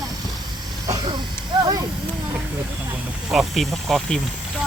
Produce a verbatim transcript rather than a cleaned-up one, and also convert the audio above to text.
กอฟิล์มครับกอฟิล์ม